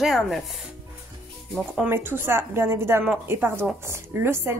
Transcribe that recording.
J'ai un œuf. Donc on met tout ça, bien évidemment, et pardon, le sel.